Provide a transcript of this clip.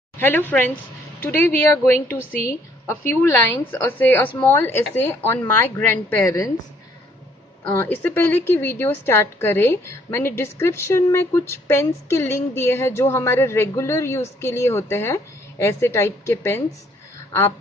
Hello friends, today we are going to see a few lines or say a small essay on my grandparents. इससे पहले कि video start करें, मैंने description में कुछ pens के लिंक दिए हैं जो हमारे रेगुलर यूज़ के लिए होते हैं, ऐसे टाइप के पेन्स। आप।